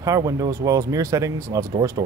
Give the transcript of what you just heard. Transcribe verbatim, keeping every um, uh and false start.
Power windows, as well as mirror settings and lots of door storage.